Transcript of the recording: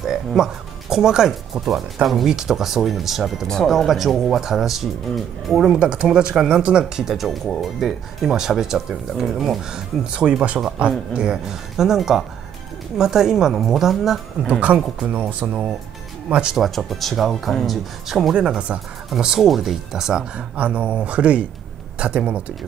で、まあ細かいことはね、多分ウィキとかそういうので調べてもらった方が情報は正しい。俺もなんか友達からなんとなく聞いた情報で今は喋っちゃってるんだけれども、そういう場所があって、なんかまた今のモダンな、韓国のその街とはちょっと違う感じ、しかも俺らがさ、ソウルで行ったさ、古い建物という。